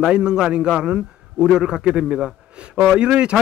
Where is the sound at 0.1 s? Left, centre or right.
Centre.